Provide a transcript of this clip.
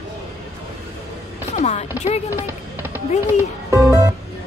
Come on, Dragon, like, really?